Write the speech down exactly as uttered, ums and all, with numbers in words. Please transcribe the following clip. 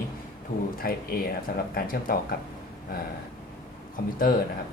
To Type A นะครับสำหรับการเชื่อมต่อกับ คอมพิวเตอร์นะครับ